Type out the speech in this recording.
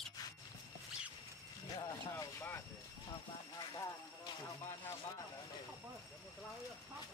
ហៅបាន ហៅបាន ហៅបាន ហៅបាន ហៅបាន។